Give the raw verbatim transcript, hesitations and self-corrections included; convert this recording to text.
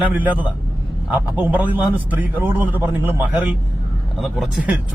ഇല്ലാത്തതാ. അ- അപ്പൊ ഉമർ റളിയല്ലാഹു അൻഹു സ്ത്രീകളോട് വന്നിട്ട് പറഞ്ഞു, നിങ്ങൾ മഹറിൽ അത് കുറച്ച്.